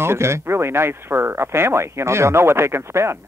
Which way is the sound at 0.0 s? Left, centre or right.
Right.